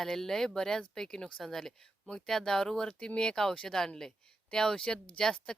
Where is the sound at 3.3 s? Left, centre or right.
Centre.